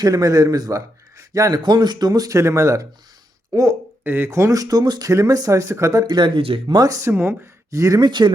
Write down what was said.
Kelimelerimiz var. Yani konuştuğumuz kelimeler. O konuştuğumuz kelime sayısı kadar ilerleyecek. Maksimum 20 kelime.